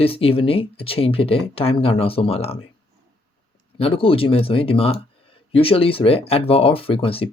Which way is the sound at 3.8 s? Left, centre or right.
Left.